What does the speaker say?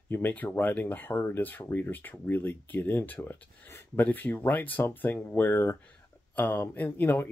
you make your writing, the harder it is for readers to really get into it. But if you write something where, and you know,